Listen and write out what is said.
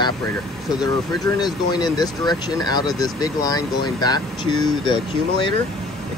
Evaporator. So the refrigerant is going in this direction out of this big line going back to the accumulator.